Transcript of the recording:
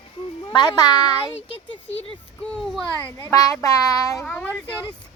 Bye bye. I didn't get to see the school one. Bye bye. I want to see the.